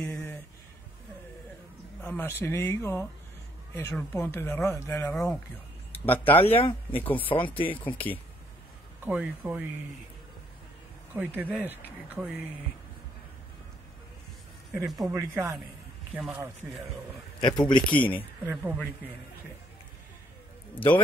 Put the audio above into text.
A Massinigo e sul ponte della Ronchio. Battaglia nei confronti con chi? Coi tedeschi, coi repubblicani, chiamavasi allora. Repubblichini? Repubblichini, sì. Dove?